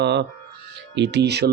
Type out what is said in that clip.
ইতি।